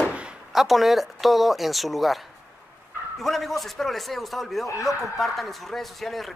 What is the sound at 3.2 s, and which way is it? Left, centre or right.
Speech, centre.